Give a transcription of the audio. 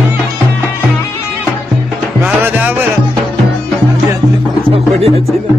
محمد اول.